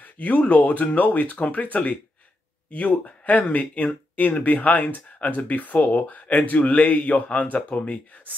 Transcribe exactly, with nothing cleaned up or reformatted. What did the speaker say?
You, Lord, know it completely. You hem me in, in behind and before, and you lay your hand upon me.